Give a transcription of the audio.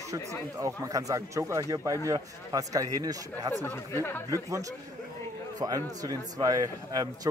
Schützen und auch, man kann sagen, Joker hier bei mir, Pascal Hänisch, herzlichen Glückwunsch. Vor allem zu den zwei